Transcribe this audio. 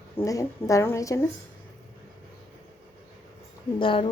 দেখেন দারুণ হয়েছে না? দারুণ।